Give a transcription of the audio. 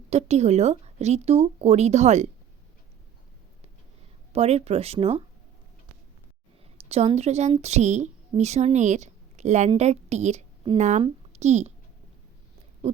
উত্তরটি হল ঋতু করিধল। পরের প্রশ্ন, চন্দ্রযান 3 মিশনের ল্যান্ডারটির নাম কি?